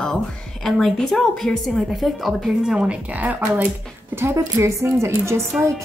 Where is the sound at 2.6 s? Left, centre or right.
Centre.